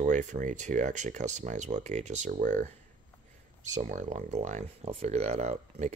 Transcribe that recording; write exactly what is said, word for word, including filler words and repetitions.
A way for me to actually customize what gauges are where somewhere along the line. I'll figure that out. Make